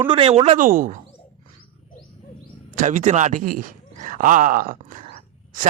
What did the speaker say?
ఉండనే ఉండదు. చవితి నాటికి ఆ.